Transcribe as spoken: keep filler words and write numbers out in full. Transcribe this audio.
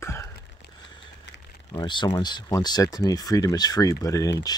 Or as someone once said to me, freedom is free, but it ain't.